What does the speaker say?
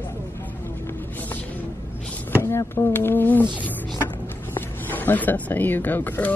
Pineapples. What's that say? You go, girl.